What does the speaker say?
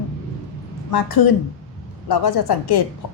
มากขึ้น เราก็จะสังเกต